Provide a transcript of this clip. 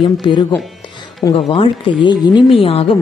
பெருகும். உங்க வாழ்க்கையே இனிமையாக.